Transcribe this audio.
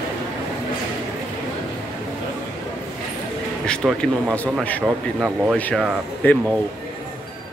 Estou aqui no Amazonas Shop, na loja Bemol.